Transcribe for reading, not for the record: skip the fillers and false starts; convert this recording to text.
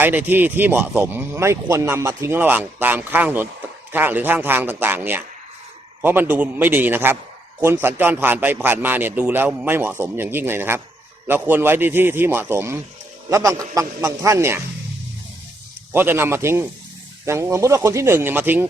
ในที่ที่เหมาะสมไม่ควรนำมาทิ้งระหว่างตามข้างถนนข้างหรือข้างทางต่างๆ เนี่ย เพราะมันดูไม่ดีนะครับ คนสัญจรผ่านไปผ่านมาเนี่ยดูแล้วไม่เหมาะสมอย่างยิ่งเลยนะครับ เราควรไว้ที่ที่ที่เหมาะสม แล้วบางท่านเนี่ย ก็จะนำมาทิ้ง อย่างสมมติว่าคนที่หนึ่งเนี่ยมาทิ้ง